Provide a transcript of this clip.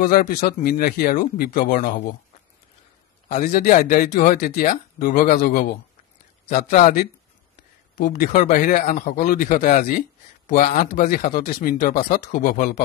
বজাৰ পিছত মীন ৰাশি আৰু বিপ্ৰবৰ্ণ হ'ব। আজি যদি আদ্যা ঋতু হয়, তেতিয়া দুৰ্ভগা যোগ হ'ব। যাত্ৰা আদিত পূব দিশৰ বাহিৰে আন সকলো দিশতে আজি পুৱা 8:37 পাছত শুভ ফল পাব।